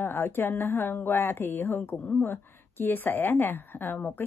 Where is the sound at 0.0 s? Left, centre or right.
Left.